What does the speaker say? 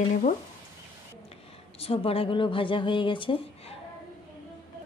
নেব। সব বড়াগুলো ভাজা হয়ে গেছে।